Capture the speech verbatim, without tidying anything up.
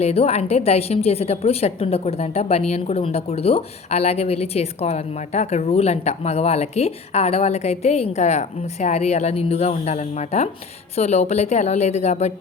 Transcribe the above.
లేదు. అంటే దర్శనం చేసేటప్పుడు షర్ట్ ఉండకూడదంట, బనియన్ కూడా ఉండకూడదు. అలాగే వెళ్ళి చేసుకోవాలన్నమాట. అక్కడ రూల్ అంట మగవాళ్ళకి. ఆడవాళ్ళకైతే ఇంకా శారీ అలా నిండుగా ఉండాలన్నమాట. సో లోపలైతే అలా లేదు కాబట్టి.